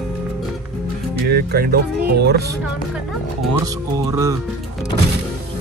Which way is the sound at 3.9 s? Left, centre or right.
Centre.